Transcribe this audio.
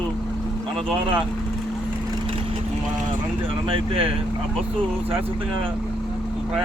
మన ద్వారా రన్ అయితే ఆ బస్సు శాశ్వతంగా.